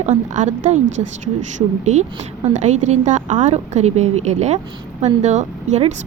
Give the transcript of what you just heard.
ಒಂದು ಅರ್ಧ ಇಂಚಷ್ಟು ಶುಂಠಿ, ಒಂದು 5ರಿಂದ 6 ಕರಿಬೇವು ಎಲೆ, ಒಂದು 2.